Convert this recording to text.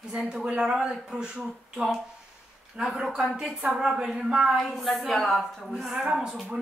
Mi sento quella roba del prosciutto, la croccantezza proprio, il mais. Una tira l'altra questa. No, raga, ma sono buonissimi.